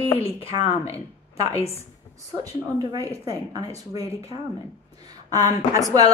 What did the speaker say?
Really calming. That is such an underrated thing, and it's really calming. As well.